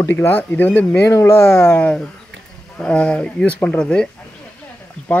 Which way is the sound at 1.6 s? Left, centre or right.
Centre.